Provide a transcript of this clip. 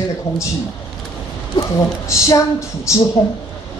的空气，这个乡土之风。